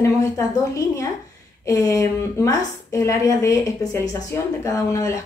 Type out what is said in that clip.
Tenemos estas dos líneas, más el área de especialización de cada una de las